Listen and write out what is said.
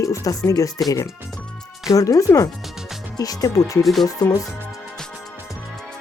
Ustasını gösteririm. Gördünüz mü? İşte bu tüylü dostumuz.